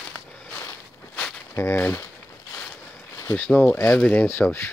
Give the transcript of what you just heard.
And there's no evidence of